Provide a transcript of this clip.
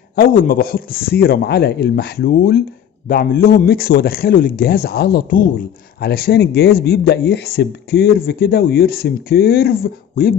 أول ما بحط السيرم على المحلول بعمل لهم mix وأدخله للجهاز على طول، علشان الجهاز بيبدأ يحسب curve كده ويرسم curve ويبدأ.